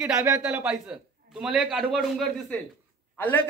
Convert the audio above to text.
डाव्या हाताला पाहायचं, तुम्हाला एक आडवा डोंगर दिसेल. आलं.